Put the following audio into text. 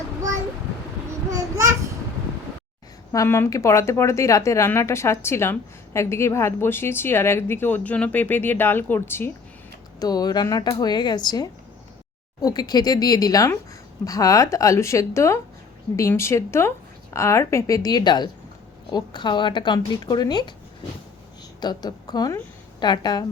বল। মাম্মামকে পড়াতে পড়াতেই রাতের রান্নাটা সারছিলাম। একদিকে ভাত বসিয়েছি আর একদিকে ওর জন্য পেঁপে দিয়ে ডাল করছি। তো রান্নাটা হয়ে গেছে, ওকে খেতে দিয়ে দিলাম ভাত, আলু সেদ্ধ, ডিম সেদ্ধ আর পেঁপে দিয়ে ডাল। ও খাওয়াটা কমপ্লিট করে নিক, ততক্ষণ টাটা।